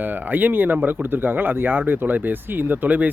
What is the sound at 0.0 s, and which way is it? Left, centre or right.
Speech, right.